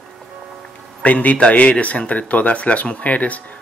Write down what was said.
Bendita eres entre todas las mujeres,